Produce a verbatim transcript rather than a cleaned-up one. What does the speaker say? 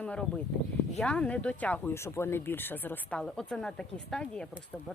Робити? Я не дотягую, щоб вони більше зростали. Оце на такій стадії я просто беру.